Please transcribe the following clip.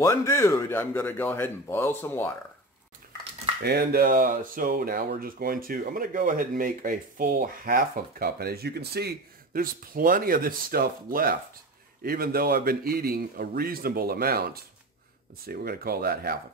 One dude, I'm going to go ahead and boil some water. And so now we're just going to, I'm going to go ahead and make a full half of cup. And as you can see, there's plenty of this stuff left, even though I've been eating a reasonable amount. Let's see, we're going to call that half a